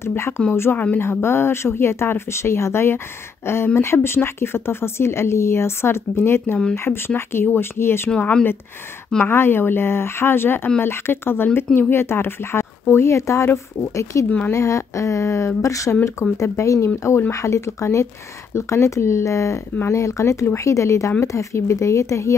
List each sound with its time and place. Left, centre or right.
0.0 s speech: left
8.2 s speech: centre
9.2 s speech: left